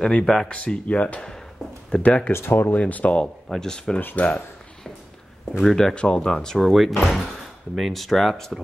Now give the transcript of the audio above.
Any back seat yet. The deck is totally installed. I just finished that. The rear deck's all done. So we're waiting on the main straps that